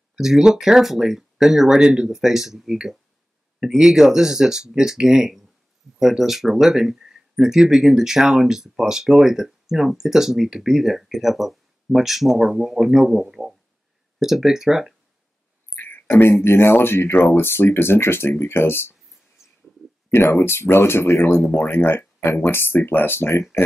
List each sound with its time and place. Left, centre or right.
0.1 s speech: centre
15.7 s a sound: left
16.4 s speech: left
20.1 s speech: left
21.5 s speech: left